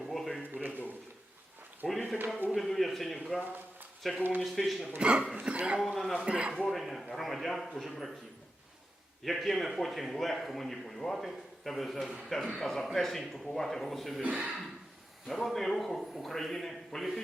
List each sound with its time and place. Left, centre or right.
0.1 s a sound: centre
0.5 s a sound: right
1.8 s a sound: centre
2.6 s a man's voice: centre
4.9 s speech: right
5.8 s a man's voice: centre
6.1 s speech: right
6.7 s a man's voice: centre
9.2 s a man's voice: centre
14.2 s speech: right
15.3 s a man's voice: centre